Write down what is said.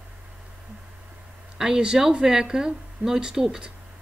Aan jezelf werken nooit stopt.